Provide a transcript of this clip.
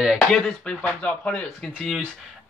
Yeah, give this big thumbs up. Hollyoaks continues.